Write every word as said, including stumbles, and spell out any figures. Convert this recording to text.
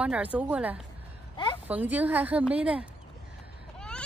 往这儿走过来，风景还很美的。